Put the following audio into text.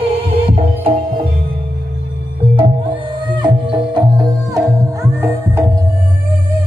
(no speech)